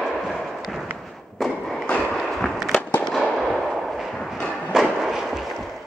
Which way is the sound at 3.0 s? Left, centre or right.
Centre.